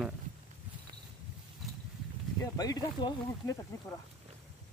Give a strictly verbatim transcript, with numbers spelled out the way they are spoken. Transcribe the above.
क्या बैठ गया तो उठने तकलीफ हो रहा।